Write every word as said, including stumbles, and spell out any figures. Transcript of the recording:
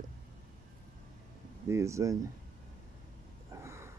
Dizanje.